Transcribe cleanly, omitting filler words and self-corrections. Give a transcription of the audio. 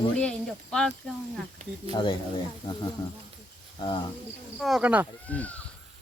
കൂടി അതിന്റെ ഒപ്പാക്കാൻ. അതെ അതെ. ആ. നോക്കണ്ട.